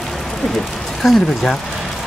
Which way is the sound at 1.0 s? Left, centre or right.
Centre.